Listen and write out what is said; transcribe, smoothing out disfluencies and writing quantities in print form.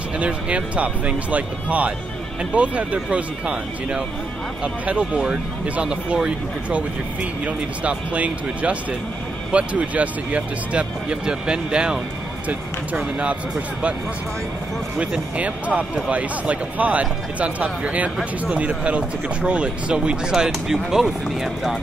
And there's amp top things like the pod. And both have their pros and cons, you know. A pedal board is on the floor, you can control it with your feet, you don't need to stop playing to adjust it. But to adjust it, you have to bend down to turn the knobs and push the buttons. With an amp top device like a pod, it's on top of your amp, but you still need a pedal to control it. So we decided to do both in the amp dock.